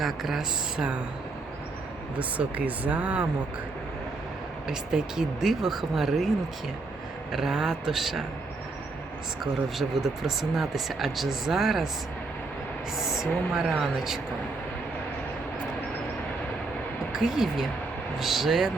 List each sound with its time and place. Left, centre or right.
0.0 s speech: centre
2.1 s speech: centre
4.7 s speech: centre
7.3 s speech: centre
9.4 s speech: centre
13.0 s speech: centre
17.1 s speech: centre